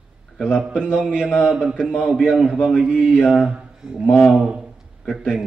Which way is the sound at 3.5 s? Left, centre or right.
Right.